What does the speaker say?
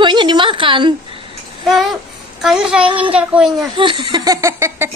Kuenya dimakan. Dan karena saya ngincar kuenya.